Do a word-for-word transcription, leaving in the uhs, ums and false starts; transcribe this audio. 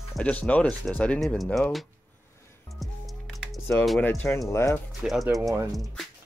I just noticed this. I didn't even know. So when I turn left, the other one.